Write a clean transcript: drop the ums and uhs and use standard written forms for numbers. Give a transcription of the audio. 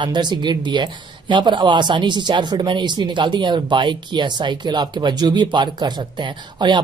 अंदर से गेट दिया है। यहाँ पर अब आसानी से 4 फीट मैंने इसलिए निकाल दी, यहाँ पर बाइक या साइकिल आपके पास जो भी पार्क कर सकते हैं। और यहाँ।